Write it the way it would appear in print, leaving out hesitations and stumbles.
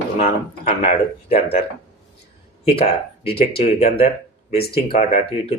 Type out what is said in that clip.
అన్నాడు యుగంధర్. ఇక detective Yugandhar visiting card అటు ఇటు.